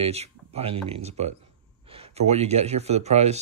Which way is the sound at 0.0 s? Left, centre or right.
Centre.